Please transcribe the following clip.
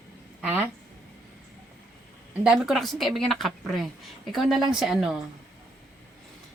Ha? Ang dami ko na kasing kaibigan na kapre. Ikaw na lang si ano.